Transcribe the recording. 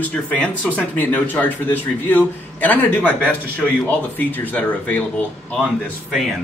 Fan. This was sent to me at no charge for this review, and I'm going to do my best to show you all the features that are available on this fan.